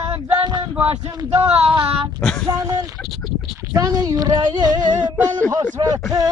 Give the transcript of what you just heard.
Benim başımda, senin yüreğin benim hasretim.